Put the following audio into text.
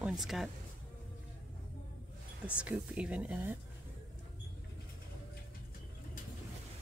One's got the scoop even in it.